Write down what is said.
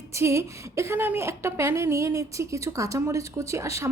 এখানে আমি একটা প্যানে নিয়ে নিচ্ছি কিছু কাঁচামরিচ কুচি আর।